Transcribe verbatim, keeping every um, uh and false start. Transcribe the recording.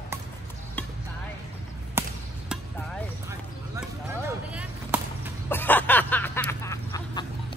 Tài. Tài.